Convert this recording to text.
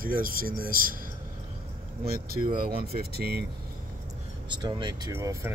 If you guys have seen this, went to 115. Still need to finish.